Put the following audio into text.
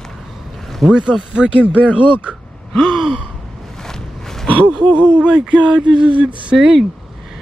With a freaking bare hook. Oh my God, this is insane.